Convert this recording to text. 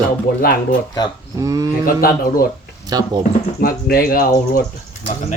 เอาบนล่างโลด ครับ ให้เขาตัดเอาโลด ครับผม มักใดก็เอาโลด มากัน